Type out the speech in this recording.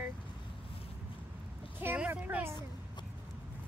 The camera person.